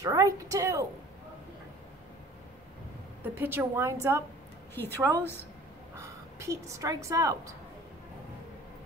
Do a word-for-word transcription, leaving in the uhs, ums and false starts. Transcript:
Strike two. The pitcher winds up. He throws. Pete strikes out.